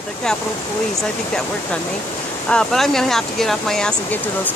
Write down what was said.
The Capitol Police. I think that worked on me. But I'm going to have to get off my ass and get to those.